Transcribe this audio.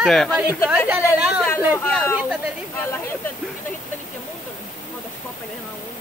Marisol ya le daba, le decía, ojitos de limpia. A la gente tiene ojitos de limpiamundo. No te le a uno.